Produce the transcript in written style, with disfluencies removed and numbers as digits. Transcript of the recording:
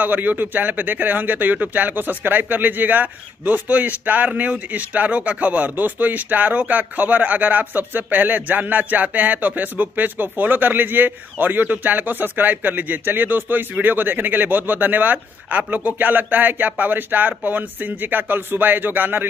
अगर YouTube channel पे देख रहे होंगे तो यूट्यूब चैनल को सब्सक्राइब कर लीजिएगा। दोस्तों स्टार न्यूज स्टारों का खबर, दोस्तों स्टारों का खबर अगर आप सबसे पहले जानना चाहते हैं तो फेसबुक पेज को फॉलो कर लीजिए और यूट्यूब चैनल को सब्सक्राइब कर लीजिए। चलिए दोस्तों, इस वीडियो को देखने के लिए बहुत बहुत धन्यवाद। आप लोग को क्या लगता है, क्या पावर स्टार पवन सिंह जी का कल सुबह ये जो गाना